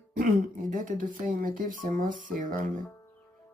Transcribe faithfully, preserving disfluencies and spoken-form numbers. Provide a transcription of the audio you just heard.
Йдете до цієї мети всіма силами.